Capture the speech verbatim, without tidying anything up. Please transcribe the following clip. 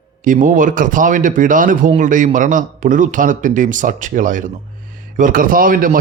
ഈ മൂവർ കർത്താവിന്റെ പീഡാനുഭവങ്ങളുടെയും മരണ പുനരുത്ഥാനത്തിന്റെയും സാക്ഷികളായിരുന്നു. ഇവർ കർത്താവിന്റെ.